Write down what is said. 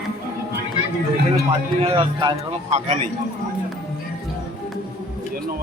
এখানে পার্কিং এর রাস্তা, কোনো ফাঁকা নেই, ওই জন্য।